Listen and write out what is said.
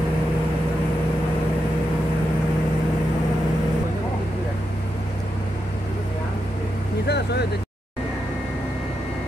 你这个所有的。